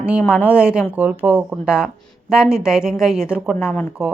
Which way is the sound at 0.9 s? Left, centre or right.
Right.